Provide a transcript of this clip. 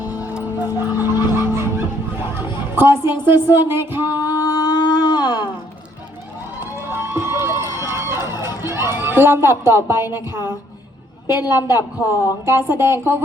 ขอเสียงสวดๆหน่อยค่ะ ลำดับต่อไปนะคะ เป็นลำดับของการแสดง cover.